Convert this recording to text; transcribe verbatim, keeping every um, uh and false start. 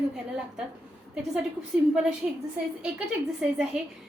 दुखायला लागतात. त्याच्यासाठी खूप सिम्पल अशी एक्झरसाईज, एकच एक्झरसाईज आहे.